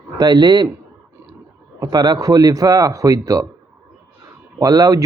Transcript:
তাইলে তারা খলিফা হইত। ওয়ালাউ।